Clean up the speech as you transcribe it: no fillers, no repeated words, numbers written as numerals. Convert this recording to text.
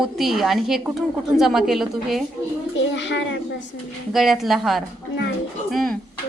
मोती. आणि हे कुठून कुठून जमा केलं तू हे? ते हारापासून. गळ्यातला हार? नाही.